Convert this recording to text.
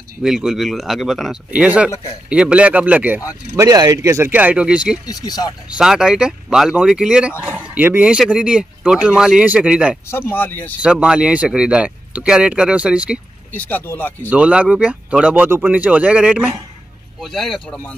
बिल्कुल बिल्कुल, आगे बताना सर। ये सर ये ब्लैक अबलक है, बढ़िया हाइट के सर। क्या हाइट होगी इसकी? इसकी 60 है। 60 हाइट है, बाल बाउरी क्लियर है। ये भी यहीं से खरीदी है, टोटल माल यहीं से खरीदा है? सब माल यहीं से, सब माल यहीं से खरीदा है। तो क्या रेट कर रहे हो सर इसकी? इसका 2 लाख। 2 लाख रुपया। थोड़ा बहुत ऊपर नीचे हो जाएगा रेट में? हो जाएगा थोड़ा मान।